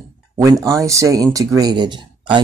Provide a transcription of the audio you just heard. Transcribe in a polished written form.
When I say integrated, I